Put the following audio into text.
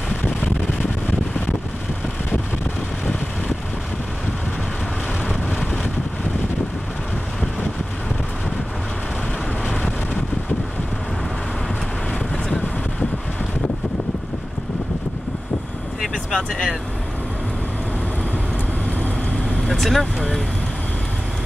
That's enough. Tape is about to end. That's enough already.